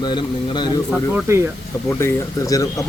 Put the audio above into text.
എന്തായാലും നിങ്ങളുടെ ഒരു സപ്പോർട്ട് ചെയ്യുക. സപ്പോർട്ട് ചെയ്യുക തീർച്ചയായിട്ടും.